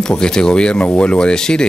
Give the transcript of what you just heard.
Porque este gobierno, vuelvo a decir,